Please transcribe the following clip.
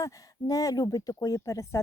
не любить такої пересадки.